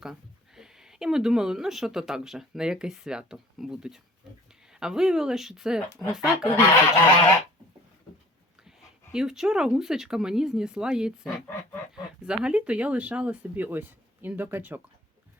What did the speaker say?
І ми думали, ну що то так же, на якесь свято будуть. А виявилося, що це гусак і гусочка. І вчора гусочка мені знесла яйце. Взагалі-то я лишала собі ось індокачок.